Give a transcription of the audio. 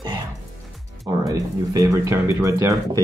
Damn. Alrighty, new favorite Karambit right there.